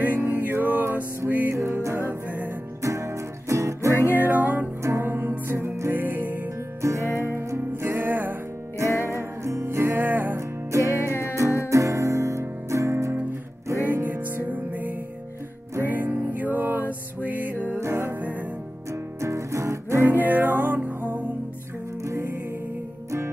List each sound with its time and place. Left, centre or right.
0.0 s music: right
1.5 s music: right
4.0 s music: right
4.8 s music: right
6.8 s music: right
9.1 s music: right
9.9 s music: right
10.3 s music: right
11.1 s music: left
11.7 s music: right
13.8 s music: right
17.7 s music: right
20.1 s music: right